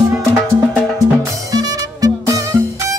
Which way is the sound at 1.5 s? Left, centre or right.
Right.